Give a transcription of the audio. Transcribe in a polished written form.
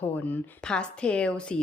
น พาสเทลสี